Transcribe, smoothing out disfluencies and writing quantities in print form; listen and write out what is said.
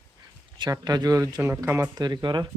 চারটা গরুর জন্য খামার তৈরি করা।